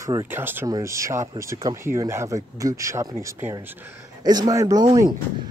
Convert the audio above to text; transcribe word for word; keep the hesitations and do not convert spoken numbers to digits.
For customers, shoppers to come here and have a good shopping experience. It's mind-blowing.